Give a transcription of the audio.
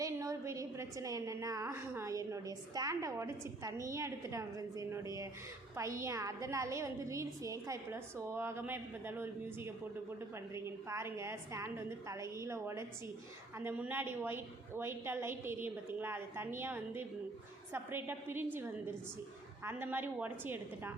இன்னொரு பெரிய பிரச்சனை என்னென்னா, என்னுடைய ஸ்டாண்டை உடச்சி தனியாக எடுத்துட்டான் ஃப்ரெண்ட்ஸ் என்னுடைய பையன். அதனாலே வந்து ரீல்ஸ் ஏன்க்கா இப்போலாம் சோகமாக எப்போ பார்த்தாலும் ஒரு மியூசிக்கை போட்டு போட்டு பண்ணுறீங்கன்னு பாருங்கள். ஸ்டாண்ட் வந்து தலைகீழ உடச்சி அந்த முன்னாடி ஒயிட்டாக லைட் எரியும் பார்த்தீங்களா, அது தனியாக வந்து செப்ரேட்டாக பிரிஞ்சு வந்துருச்சு. அந்த மாதிரி உடச்சி எடுத்துட்டான்.